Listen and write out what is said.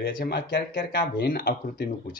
છે. એમાં ક્યારેક ક્યારેક આ વેન આકૃતિનું પૂછે.